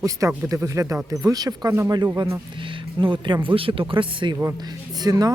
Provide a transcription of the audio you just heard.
Ось так буде виглядати вишивка намальована. Ну от прям вишито красиво. Ціна.